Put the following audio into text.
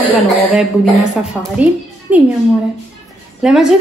9, Budino Safari. Dimmi amore. Le maggior